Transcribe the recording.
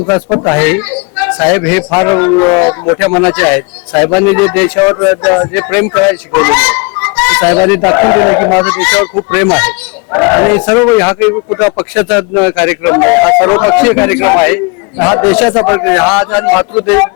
कौतुकास्पद आहे. साहेब हे फार मोठ्या मनाचे आहेत. साहेबांनी जे देशावर जे प्रेम करायला शिकवलेलं आहे, ते साहेबांनी दाखवून दिलं की माझं देशावर खूप प्रेम आहे. आणि सर्व हा काही कुठला पक्षाचा कार्यक्रम नाही, हा सर्वपक्षीय कार्यक्रम आहे. हा देशाचा प्रश्न आहे. हा आज मातृ.